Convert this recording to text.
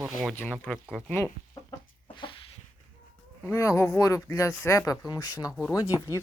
Городі, наприклад. Ну, я говорю для себе, тому що на городі влітку.